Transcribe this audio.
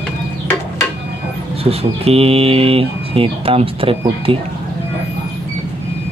Suzuki hitam strip putih.